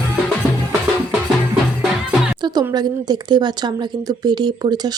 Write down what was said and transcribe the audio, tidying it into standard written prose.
তো তোমরা কিন্তু দেখতেই পাচ্ছ আমরা কিন্তু বেরিয়ে পড়েছি। আর